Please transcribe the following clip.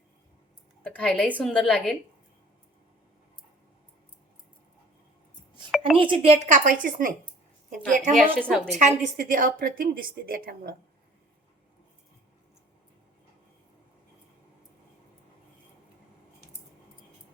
तर खायलाही सुंदर लागेल. आणि याची देठ कापायचीच नाही. देठामुळे खूप असेच राहू द्यायचे. छान दिसते ती, अप्रतिम दिसते देठामुळं.